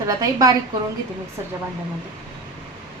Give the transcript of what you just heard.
तर आता हे बारीक करून घेते मिक्सरच्या भांड्यामध्ये.